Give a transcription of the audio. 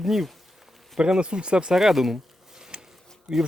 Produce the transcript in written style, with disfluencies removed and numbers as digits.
Днів перенесуть все всередину. І